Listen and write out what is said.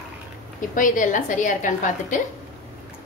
இப்போ இதெல்லாம் சரியாக இருக்கான்னு பார்த்துட்டு.